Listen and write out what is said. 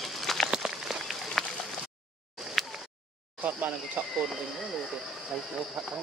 ថតបានគេឆក់កូនវិញលូទៀត។ ហើយ។